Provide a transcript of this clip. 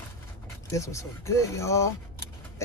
This was so good, y'all.